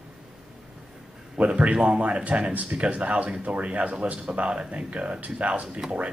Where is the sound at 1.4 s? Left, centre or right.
Right.